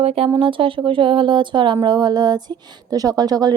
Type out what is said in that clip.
সবাই কেমন আছো? আশা করি সবাই ভালো আছো আর আমরাও ভালো আছি। তো সকাল সকাল।